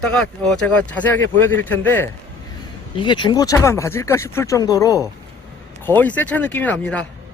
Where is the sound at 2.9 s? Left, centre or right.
Centre.